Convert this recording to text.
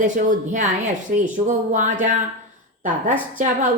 ദശോധ്യായ. ശ്രീശുക ഉവാച. തതശ്ച.